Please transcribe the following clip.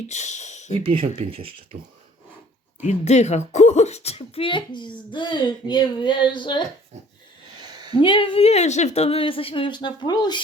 I 55 jeszcze tu. I dycha. Kurczę, 5 dych, nie wierzę. Nie wierzę w to, my jesteśmy już na plusie.